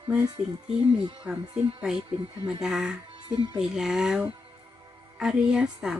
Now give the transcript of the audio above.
เมื่อสิ่งที่มีความสิ้นไปเป็นธรรมดาสิ้นไปแล้ว อริยสา